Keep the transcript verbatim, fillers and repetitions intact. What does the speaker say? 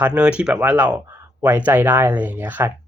partner ที่แบบว่าเราไว้ใจได้อะไรอย่างเงี้ยค่ะ